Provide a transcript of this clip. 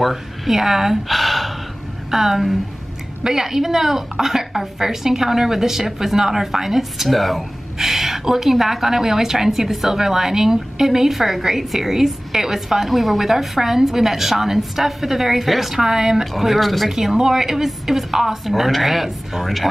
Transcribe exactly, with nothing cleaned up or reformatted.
Yeah. Um, but yeah, even though our, our first encounter with the ship was not our finest. No. Looking back on it, we always try and see the silver lining. It made for a great series. It was fun. We were with our friends. We met yeah. Sean and Steph for the very first yeah. time. We were with Ricky and Laura. It was it was awesome memories. Orange Hat. Orange hat.